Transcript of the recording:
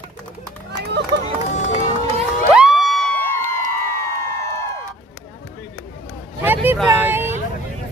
Happy Pride!